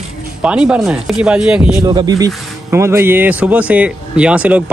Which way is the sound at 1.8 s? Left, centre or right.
Centre.